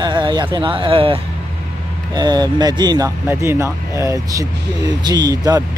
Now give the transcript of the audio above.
يعطينا مدينة جيدة.